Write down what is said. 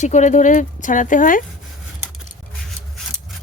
করে ধরে ছাড়াতে হয়।